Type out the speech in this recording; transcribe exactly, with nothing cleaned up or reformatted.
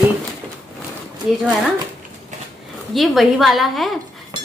ये जो है ना, ये वही वाला है।